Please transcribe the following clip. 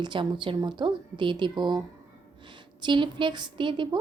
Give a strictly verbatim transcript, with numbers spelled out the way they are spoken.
চামচের মতো দিয়ে দিব। চিলি ফ্লেক্স দিয়ে দিব।